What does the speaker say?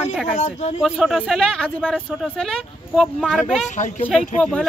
ঠেকাইছে। ও ছোট ছেলে, আজিবারের ছোট ছেলে কোপ মারবে, সেই কোপ হলো।